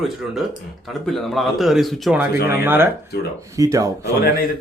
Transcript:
വെച്ചിട്ടുണ്ട്. തണുപ്പില്ല. നമ്മൾ അകത്ത് കയറി സ്വിച്ച് ഓൺ ആക്കി കഴിഞ്ഞാൽ അന്നേരം ചൂടാവും. ഹീറ്റ് ആവും. അതുപോലെ തന്നെ ഇത്.